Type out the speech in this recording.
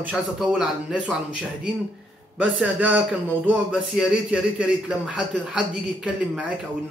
مش عايز أطول على الناس وعلى المشاهدين، بس ده كان موضوع. بس يا ريت يا ريت يا ريت لما حد يجي يتكلم معاك أو.